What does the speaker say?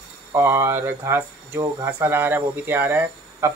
और घास जो घास वाला आ रहा है वो भी तैयार है। अब।